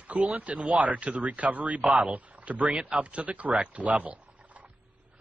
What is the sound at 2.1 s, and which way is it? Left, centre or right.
Speech, right.